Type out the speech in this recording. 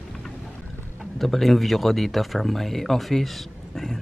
Ito pala yung view ko dito from my office. Ayan.